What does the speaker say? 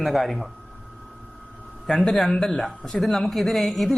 കാര്യങ്ങൾ രണ്ട് രണ്ടല്ല. പക്ഷെ ഇതിൽ നമുക്ക് ഇതിൽ.